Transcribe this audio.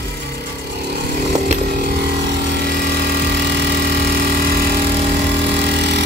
(no speech)